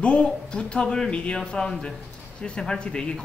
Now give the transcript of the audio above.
No bootable media found. System halted. 이게.